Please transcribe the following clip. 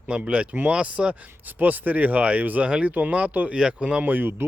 Блядь, маса спостерігає. І взагалі-то НАТО, як на мою думку,